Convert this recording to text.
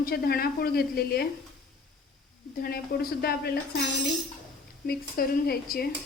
धणापूड घेतलेली आहे. धण्यापूडसुद्धा आपल्याला चांगली मिक्स करून घ्यायची आहे.